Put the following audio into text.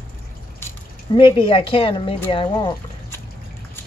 Maybe I can and maybe I won't.